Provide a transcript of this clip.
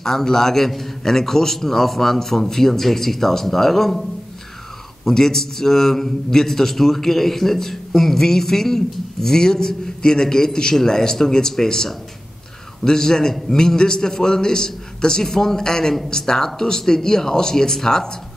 Anlage einen Kostenaufwand von 64.000 Euro. Und jetzt wird das durchgerechnet, um wie viel wird die energetische Leistung jetzt besser. Und das ist eine Mindesterfordernis, dass Sie von einem Status, den Ihr Haus jetzt hat,